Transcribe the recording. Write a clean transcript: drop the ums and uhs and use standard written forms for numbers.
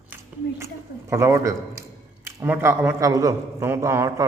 ଫଟାଫଟ। আমার চালু দাও, তোমার তো আমারটা।